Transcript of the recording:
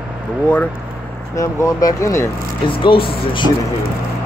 The water. Now I'm going back in there. There's ghosts and shit in here.